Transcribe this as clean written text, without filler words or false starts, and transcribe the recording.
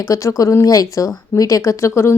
एकत्र करून घ्यायचं. मीठ एकत्र करून.